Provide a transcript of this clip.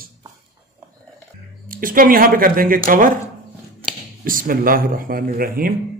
इसको हम यहां पे कर देंगे कवर। बिस्मिल्लाहिर्रहमानिर्रहीम।